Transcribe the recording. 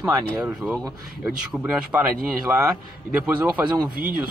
Maneiro o jogo. Eu descobri umas paradinhas lá e depois eu vou fazer um vídeo.